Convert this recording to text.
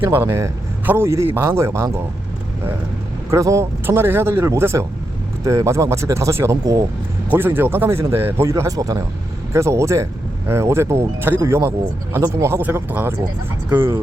바람에 하루 일이 망한 거예요. 망한 거. 예. 그래서 첫날에 해야 될 일을 못했어요. 그때 마지막 마칠 때 5시가 넘고 거기서 이제 깜깜해지는데 더 일을 할 수가 없잖아요. 그래서 어제 또 자리도 위험하고 안전통로하고 새벽부터 가가지고 그.